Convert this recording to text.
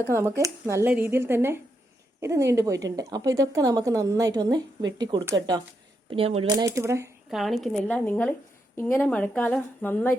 ഇതൊക്കെ നമുക്ക് നല്ല രീതിയിൽ തന്നെ ഇത് നീണ്ടു പോയിട്ടുണ്ട്. അപ്പോൾ ഇതൊക്കെ നമുക്ക് നന്നായിട്ടൊന്ന് വെട്ടിക്കൊടുക്കാം കേട്ടോ. അപ്പം ഞാൻ മുഴുവനായിട്ട് ഇവിടെ കാണിക്കുന്നില്ല. നിങ്ങൾ ഇങ്ങനെ മഴക്കാലം നന്നായിട്ട്.